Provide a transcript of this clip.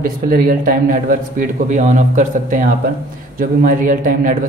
Display real time network speed को भी on off कर सकते हैं। यहाँ पर जो भी हमारी real time network